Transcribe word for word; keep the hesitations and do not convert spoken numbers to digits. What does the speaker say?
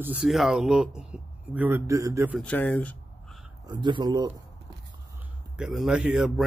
To see how it look, give it a, di- a different change, a different look. Got the Nike Air brand.